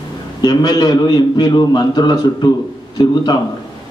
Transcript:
ఎమ్మెల్యేలు, ఎంపీలు, మంత్రుల చుట్టూ తిరుగుతూ ఉన్నారు.